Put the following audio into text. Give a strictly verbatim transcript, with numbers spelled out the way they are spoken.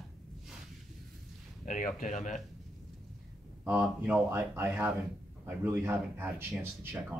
Any update on that? Um, you know, I, I haven't, I really haven't had a chance to check on.